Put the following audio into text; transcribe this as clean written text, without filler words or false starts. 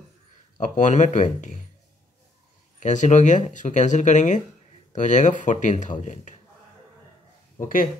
Upon में 20, cancel हो गया। इसको कैंसिल करेंगे तो हो जाएगा 14,000। ओके।